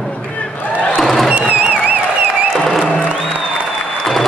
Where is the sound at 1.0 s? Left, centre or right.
Centre.